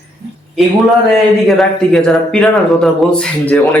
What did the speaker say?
এগুলার এদিকে রাখতে গিয়ে যারা পিরানার কথা বলছেন যে অনেক।